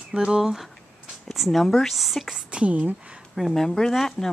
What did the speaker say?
Little, it's number 16. Remember that number.